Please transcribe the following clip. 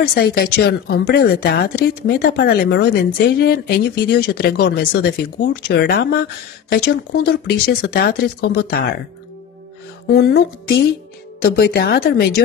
Se ai ka qenë ombrellë e teatrit, Meta paralajmëroi dhe nxjerrjen e një video që tregon me zë dhe figurë që Rama ka qenë kundër prishjes së Teatrit Kombëtar. Unë nuk di të bëj teatër me gjëra.